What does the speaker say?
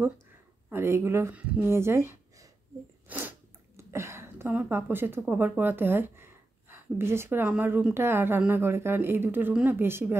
আর এইগুলো নিয়ে যাই। তো আমার পাপোশে তো কভার করাতে হয়, বিশেষ করে আমার রুমটা আর রান্নাঘরে, কারণ এই দুটো রুম না বেশি।